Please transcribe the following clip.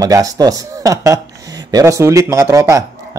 Magastos. Pero sulit mga tropa.